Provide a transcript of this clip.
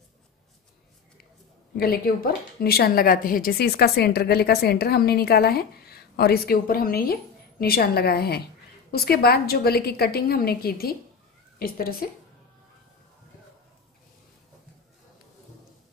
गले के ऊपर निशान लगाते हैं। जैसे इसका सेंटर, गले का सेंटर हमने निकाला है और इसके ऊपर हमने ये निशान लगाया है। उसके बाद जो गले की कटिंग हमने की थी इस तरह से।